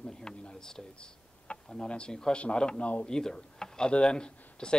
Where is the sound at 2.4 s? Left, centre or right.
Left.